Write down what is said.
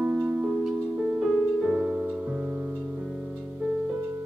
(no speech)